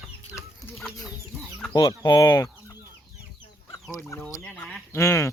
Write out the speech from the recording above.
โพดโพ หุ่นหนูเนี่ยนะ